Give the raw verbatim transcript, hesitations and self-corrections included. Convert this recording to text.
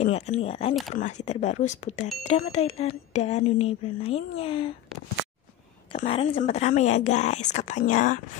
Biar nggak ketinggalan informasi terbaru seputar drama Thailand dan dunia hiburan lainnya. Kemarin sempat ramai ya guys, katanya.